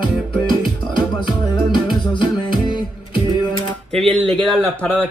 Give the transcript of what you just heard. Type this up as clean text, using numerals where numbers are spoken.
Qué bien le quedan las paradas.